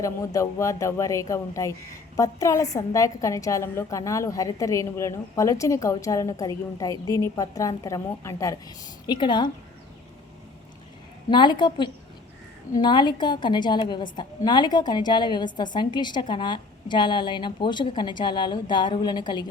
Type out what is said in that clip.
దవ్వ, దవ్వరేఖ ఉంటాయి. పత్రాల సంధాయక కణజాలంలో కణాలు హరిత రేణువులను, పలుచని కవచాలను కలిగి ఉంటాయి. దీన్ని పత్రాంతరము అంటారు. ఇక్కడ నాళికా కణజాల వ్యవస్థ. నాళికా కణజాల వ్యవస్థ సంక్లిష్ట కణజాలాలైన పోషక కణజాలాలు, దారువులను కలిగి.